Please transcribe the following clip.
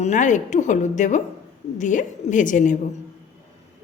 আর একটু হলুদ দেব, দিয়ে ভেজে নেব।